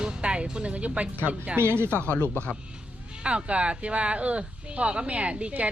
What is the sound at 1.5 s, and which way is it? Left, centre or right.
Speech, right.